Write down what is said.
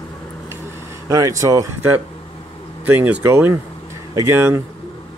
Alright, so that thing is going. Again,